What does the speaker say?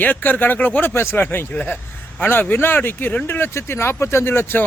Acre கணக்கில் கூட பேசலாம் நீங்களே. ஆனால் வினாடிக்கு 2,45,00,000.